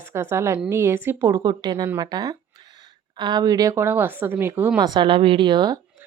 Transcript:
గసగసాలు అన్నీ వేసి పొడి కొట్టాను అనమాట. ఆ వీడియో కూడా వస్తుంది మీకు, మసాలా వీడియో.